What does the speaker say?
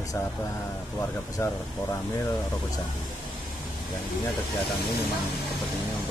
Beserta keluarga besar Koramil Rogojampi. Yang intinya kegiatan ini memang kepentingannya.